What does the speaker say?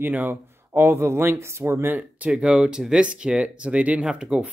You know, all the links were meant to go to this kit, so they didn't have to go